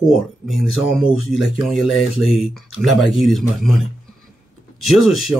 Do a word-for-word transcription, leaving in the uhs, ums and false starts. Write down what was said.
Quarter. I mean, it's almost like you're on your last leg. I'm not about to give you this much money. Jizzle.